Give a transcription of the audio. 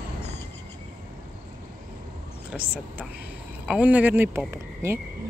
Красота. А он, наверное, и папа, не?